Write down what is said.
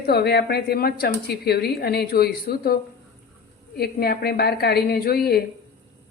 તો હવે આપણે તેમાં ચમચી ફેરવી અને જોઈશું. તો એકને આપણે બહાર કાઢીને જોઈએ.